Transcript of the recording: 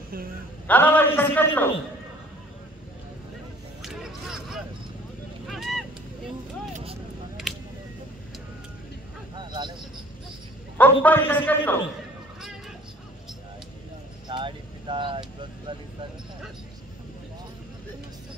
40 సెకండ్లు. 30 సెకండ్లు.